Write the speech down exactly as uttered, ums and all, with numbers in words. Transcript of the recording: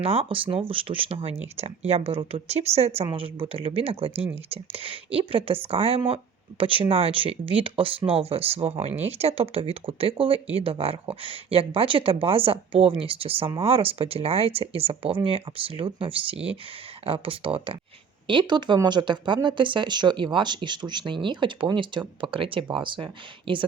На основу штучного нігтя. Я беру тут тіпси, це можуть бути любі накладні нігті. І притискаємо, починаючи від основи свого нігтя, тобто від кутикули і до верху. Як бачите, база повністю сама розподіляється і заповнює абсолютно всі пустоти. І тут ви можете впевнитися, що і ваш, і штучний ніготь повністю покриті базою. І за